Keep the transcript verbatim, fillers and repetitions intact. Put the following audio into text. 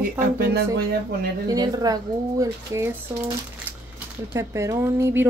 Sí, apenas voy a poner el Tiene el ragú, el queso, el pepperoni.